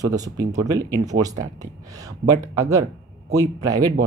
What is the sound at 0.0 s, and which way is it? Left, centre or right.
Speech, centre.